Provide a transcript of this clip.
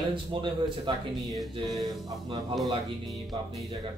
Challenge মনে হয়েছে তাকে নিয়ে যে আপনার ভালো লাগেনি বা আপনি এই জায়গাটা?